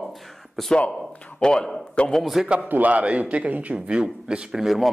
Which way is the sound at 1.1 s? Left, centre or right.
Left.